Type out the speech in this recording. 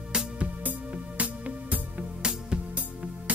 (no speech)